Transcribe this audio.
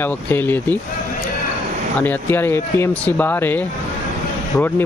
આવક થયેલી હતી અને અત્યારે એપીએમસી બહારે રોડની.